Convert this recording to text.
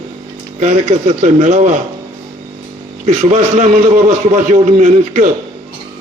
कार्यकर्त्याचा मेळावा. मी सुभाषला म्हणलं, बाबा सुभाष, एवढं मॅनेज कर.